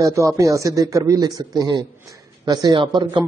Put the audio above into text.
तो आप यहाँ से देखकर भी लिख सकते हैं। वैसे यहाँ पर।